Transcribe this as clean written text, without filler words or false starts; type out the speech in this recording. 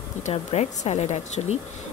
এটা bread salad actually.